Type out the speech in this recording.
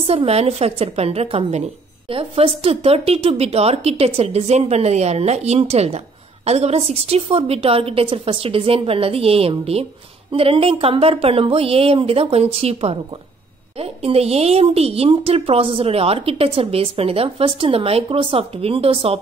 Manufacture பண்ற company. First 32 bit architecture design பண்ணது யாருன்னா இன்டெல் தான். அதுக்கப்புறம் 64 bit architecture first design பண்ணது ஏஎம்டி. இந்த ரெண்டையும் கம்பேர் பண்ணும்போது ஏஎம்டி தான் கொஞ்சம் சீப்பாக இருக்கும். இந்த ஏஎம்டி இன்டெல் ப்ராசஸரோட ஆர்கிடெக்சர் பேஸ் பண்ணி தான் ஃபர்ஸ்ட் இந்த மைக்ரோசாஃப்ட் விண்டோஸ்.